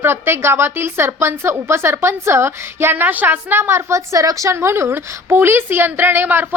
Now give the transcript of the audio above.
प्रत्येक गावातील सरपंच, उपसरपंच यांना शासनामार्फत संरक्षण म्हणून पोलीस यंत्रणेमार्फत.